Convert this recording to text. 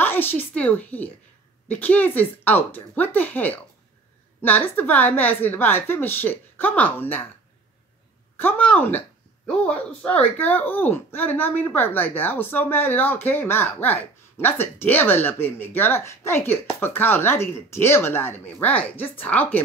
Why is she still here? The kids is older. What the hell? Now, this divine masculine, divine feminine shit. Come on now. Come on now. Oh, I'm sorry, girl. Oh, I did not mean to burp like that. I was so mad it all came out. Right. That's a devil up in me, girl. Thank you for calling. I had to get the devil out of me. Right. Just talking.